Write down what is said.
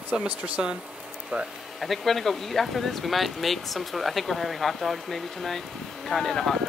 What's up, Mr. Sun? But I think we're going to go eat after this. We might make some sort of, I think we're having hot dogs maybe tonight. Kind of in a hot